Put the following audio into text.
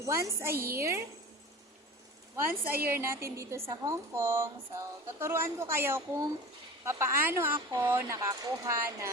Once a year natin dito sa Hong Kong. So, tuturuan ko kayo kung papaano ako nakakuha.